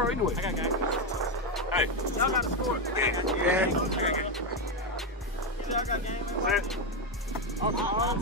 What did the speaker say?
Anyway. I got game. Hey. Y'all got to score. Yeah. I got game. I got game.